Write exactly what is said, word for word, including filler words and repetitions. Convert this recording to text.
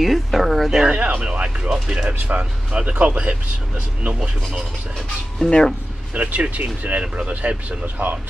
Youth, or they're Yeah, yeah. I mean, I grew up being a Hibs fan. Uh, they're called the Hibs, and there's no most people know them as the Hibs. And they're There are two teams in Edinburgh. There's Hibs and there's Hearts.